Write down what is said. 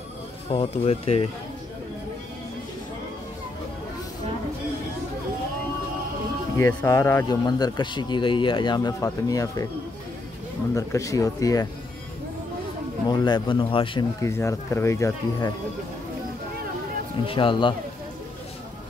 फौत हुए थे। ये सारा जो मंदिर कशी की गई है अयाम फ़ातिमिया पे मंदिर कशी होती है। मोहल्ला बनु हाशिम की ज़ियारत करवाई जाती है इंशाअल्लाह।